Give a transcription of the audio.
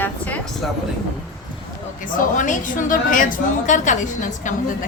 আছে। আসসালামু আলাইকুম। ওকে, সো অনেক সুন্দর ভাইয়া ঝুমকার কালেকশন আজকে আমাদের।